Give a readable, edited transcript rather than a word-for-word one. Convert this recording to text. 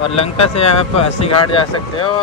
और लंका से आप अस्सी घाट जा सकते हो।